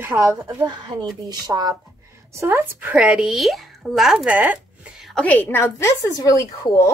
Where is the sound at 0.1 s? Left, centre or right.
Right.